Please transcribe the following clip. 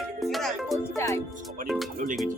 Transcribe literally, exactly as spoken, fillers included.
সবারই ভালো লেগেছে।